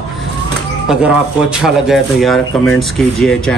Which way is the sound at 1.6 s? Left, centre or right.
Centre.